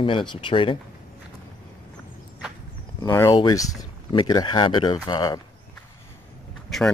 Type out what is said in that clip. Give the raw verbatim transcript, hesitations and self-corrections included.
Minutes of trading. And I always make it a habit of uh, trying.